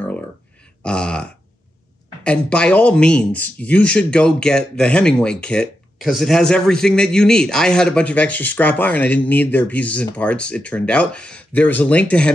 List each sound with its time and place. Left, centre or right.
0.8 s speech: centre